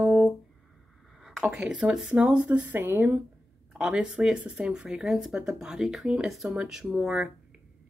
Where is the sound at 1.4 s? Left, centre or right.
Centre; by 3.2 s right.